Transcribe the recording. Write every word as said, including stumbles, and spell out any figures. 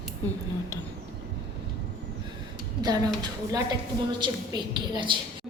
দাঁড়াও, ঝোলাটা একটু মনে হচ্ছে বেঁকে গেছে।